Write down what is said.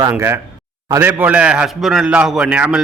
அதே போல் ஹஸ்புனல்லாஹ் வ நிஅமல்.